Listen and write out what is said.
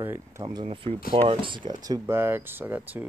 It comes in a few parts. It's got two backs. I got two.